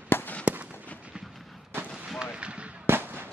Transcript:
Why?